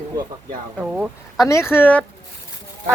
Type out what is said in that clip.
ถั่วฝักยาว โอ้อันนี้คือ